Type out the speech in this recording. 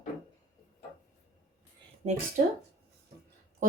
Next.